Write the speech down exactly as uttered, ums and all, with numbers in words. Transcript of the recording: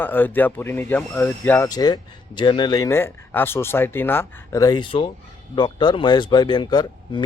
અયોધ્યાપુરીની જેમ અયોધ્યા છે, જેને લઈને આ સોસાયટીના રહીશો ડૉક્ટર મહેશભાઈ બેંકર.